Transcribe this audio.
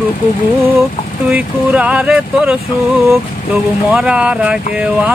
বুক তুই কুড়ারে তোর সুখ, তবু মরার আগেও।